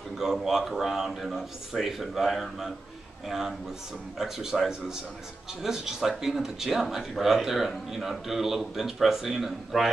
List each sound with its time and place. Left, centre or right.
0.2 s speech: centre